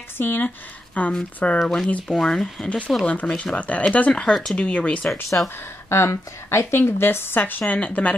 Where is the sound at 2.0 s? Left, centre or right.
Centre.